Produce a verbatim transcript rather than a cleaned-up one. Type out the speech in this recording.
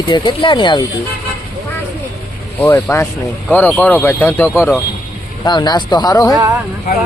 કેટલાની આવી હતી? ઓય, પાંચની. કરો કરો ભાઈ, ધંધો કરો. હા, નાસ્તો સારો હે.